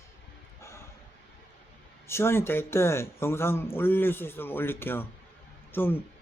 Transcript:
시간이 될 때 영상 올릴 수 있으면 올릴게요. 좀.